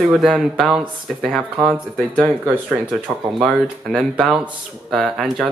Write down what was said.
We would then bounce if they have cards. If they don't, go straight into a Choco mode and then bounce Angelica.